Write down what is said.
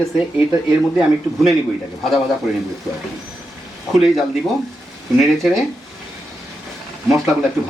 এটা এর মধ্যে আমি একটু ভুনে নিব, এটাকে ভাজা ভাজা করে নিব একটু আর কি। খুলেই জাল দিব, নেড়ে চেড়ে মশলাগুলো একটু।